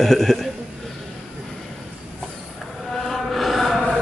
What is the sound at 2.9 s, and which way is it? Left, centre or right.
Chant, centre.